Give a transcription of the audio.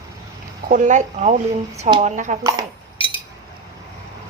คนละเอาลืมช้อนนะคะเพื่อน